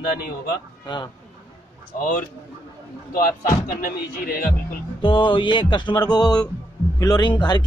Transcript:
नहीं होगा। हाँ। और तो आप साफ करने में इजी रहेगा बिल्कुल। तो ये कस्टमर को फ्लोरिंग हर।